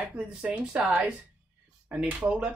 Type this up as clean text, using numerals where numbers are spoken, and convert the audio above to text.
Exactly the same size, and they fold up.